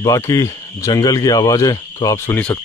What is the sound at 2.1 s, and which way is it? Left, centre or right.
Speech, left.